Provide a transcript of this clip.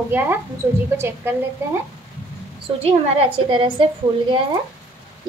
हो गया है, हम सूजी को चेक कर लेते हैं। सूजी हमारा अच्छी तरह से फूल गया है।